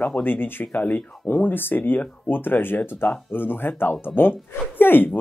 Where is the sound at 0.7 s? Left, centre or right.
Left.